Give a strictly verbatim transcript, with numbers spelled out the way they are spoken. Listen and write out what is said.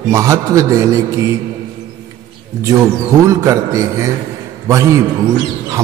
महत्व देने की जो भूल करते हैं, वही भूल हम।